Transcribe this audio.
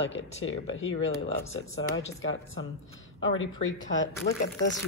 Like it too, but he really loves it. So I just got some already pre-cut. Look at this, you